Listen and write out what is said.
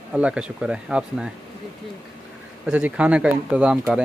अल्लाह का शुक्र है, आप सुनाएं? जी ठीक। अच्छा जी, खाने का इंतज़ाम कर रहे हैं।